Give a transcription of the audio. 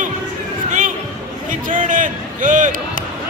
Scoop. Keep turning. Good.